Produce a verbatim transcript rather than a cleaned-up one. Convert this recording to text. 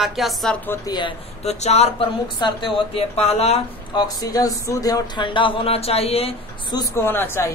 क्या शर्त होती है? तो चार प्रमुख शर्तें होती है। पहला, ऑक्सीजन शुद्ध और ठंडा होना चाहिए, शुष्क होना चाहिए।